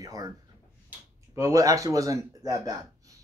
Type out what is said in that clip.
Hard. But what actually wasn't that bad.